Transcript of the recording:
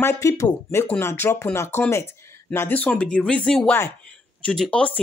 My people, make una drop una comment. Na this one be the reason why Judy Austin.